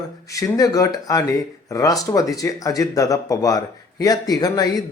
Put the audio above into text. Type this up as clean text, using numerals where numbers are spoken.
शिंदे गट आणि राष्ट्रवादीचे अजितदादा पवार या तिघांनाही.